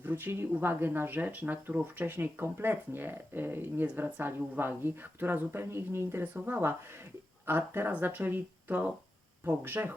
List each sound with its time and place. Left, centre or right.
0.0 s speech: right